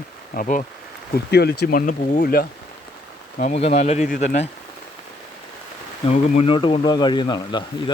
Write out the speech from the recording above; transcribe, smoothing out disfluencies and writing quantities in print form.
അപ്പോൾ കുത്തി ഒലിച്ച് മണ്ണ് പോവില്ല. നമുക്ക് നല്ല രീതിയിൽ തന്നെ നമുക്ക് മുന്നോട്ട് കൊണ്ടുപോകാൻ കഴിയുന്നതാണ്. അല്ല,